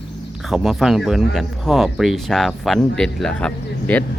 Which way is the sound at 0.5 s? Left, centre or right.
Centre.